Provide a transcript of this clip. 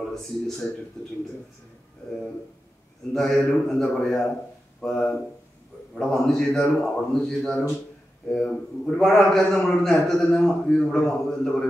വളരെ സീരിയസ് ആയിട്ട് എടുത്തിട്ടുണ്ട്. എന്തായാലും എന്താ പറയുക, ഇവിടെ വന്ന് ചെയ്താലും അവിടെ നിന്ന് ചെയ്താലും ഒരുപാട് ആൾക്കാർ നമ്മളോട് നേരത്തെ തന്നെ ഇവിടെ എന്താ പറയുക.